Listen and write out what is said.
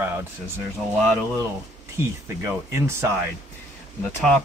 Says there's a lot of little teeth that go inside. And the top